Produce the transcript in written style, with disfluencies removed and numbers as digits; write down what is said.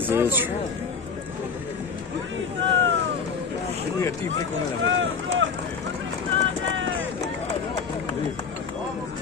Zejić. Nije ti preko mene.